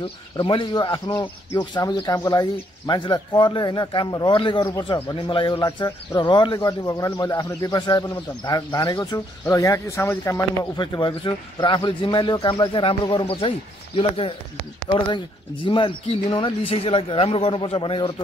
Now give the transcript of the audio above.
र मैले यो आफ्नो यो सामाजिक कामको लागि मान्छेलाई करले होइन, काम रहरले गर्नुपर्छ भन्ने मलाई यो लाग्छ र रहरले गर्ने भएको हुनाले मैले आफ्नो व्यवसाय पनि धानेको छु र यहाँको सामाजिक काममा पनि म उपस्थित भएको छु र आफूले जिम्मा लिएको कामलाई चाहिँ राम्रो गर्नुपर्छ है। यसलाई चाहिँ एउटा चाहिँ जिम्मा कि लिनु न लिइसकेपछि यसलाई राम्रो गर्नुपर्छ भन्ने एउटा।